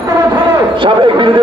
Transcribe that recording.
সাবেক বিরোধী।